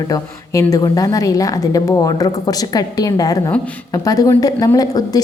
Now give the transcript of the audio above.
കേട്ടോ. എന്തുകൊണ്ടാണെന്നറിയില്ല, അതിന്റെ ബോർഡറൊക്കെ കുറച്ച് കട്ടിയുണ്ടായിരുന്നു. അപ്പോൾ അതുകൊണ്ട് നമ്മൾ